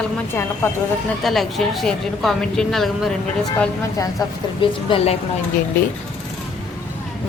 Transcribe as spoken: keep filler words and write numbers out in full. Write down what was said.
అలాగే మన ఛానల్ కొత్తగా చూస్తున్నట్లయితే లైక్ చేయండి, షేర్ చేయండి, కామెంట్ చేయండి. అలాగే మరిన్ని వీడియోస్ కావాలి మన ఛానల్ సబ్స్క్రైబ్ చేసి bell icon on చేయండి.